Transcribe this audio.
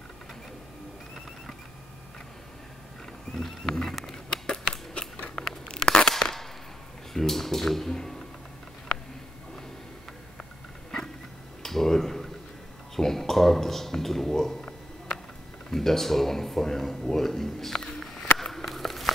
Beautiful picture. Alright, so I'm gonna carve this into the wall. And that's what I want to find out what it means.